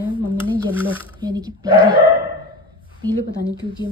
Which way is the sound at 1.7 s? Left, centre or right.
Centre.